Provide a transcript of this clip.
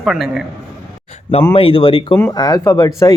பண்ணுங்க. நம்ம இது வரைக்கும் ஆல்ஃபபெட்ஸை